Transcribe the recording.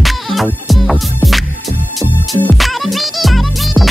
(no speech)